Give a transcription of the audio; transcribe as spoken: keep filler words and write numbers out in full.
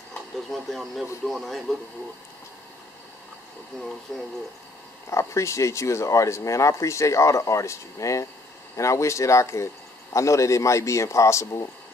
That's one thing I'm never doing. I ain't looking for it. You know what I'm saying? But I appreciate you as an artist, man. I appreciate all the artistry, man. And I wish that I could, I know that it might be impossible.